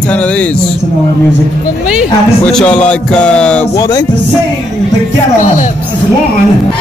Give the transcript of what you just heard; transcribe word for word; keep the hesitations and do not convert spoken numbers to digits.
Ten of these, which are like, uh, what are they? To sing together as one.